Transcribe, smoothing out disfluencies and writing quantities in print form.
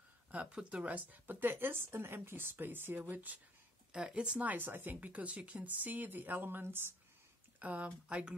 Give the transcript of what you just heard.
Put the rest. But there is an empty space here, which it's nice, I think, because you can see the elements I